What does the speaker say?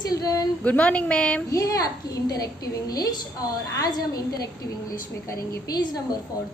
Children, Good morning ma'am. ये है आपकी इंटरैक्टिव इंग्लिश और आज हम इंटरैक्टिव इंग्लिश में करेंगे पेज नंबर 4।